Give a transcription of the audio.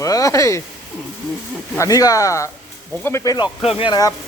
เฮ้ย อันนี้ก็ ผมก็ไม่เป็นหรอกเครื่องเนี้ยนะครับ